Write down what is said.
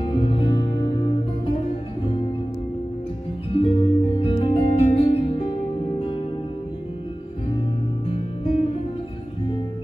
(no speech)